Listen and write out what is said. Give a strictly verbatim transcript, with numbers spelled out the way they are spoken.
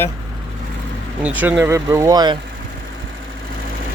Нічого не вибиває.